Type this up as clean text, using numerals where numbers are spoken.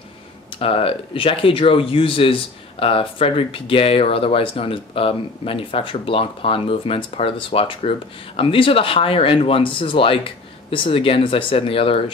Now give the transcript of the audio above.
Jaquet Droz uses Frederic Piguet, or otherwise known as Manufacture Blancpain movements, part of the Swatch Group. These are the higher end ones. This is again, as I said in the other